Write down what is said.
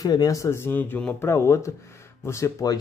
Diferençazinha de uma para outra. Você pode